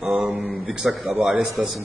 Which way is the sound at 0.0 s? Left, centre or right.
Centre.